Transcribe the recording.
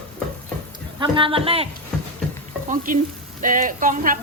ทำงานวันแรก ของกินแต่กองทัพ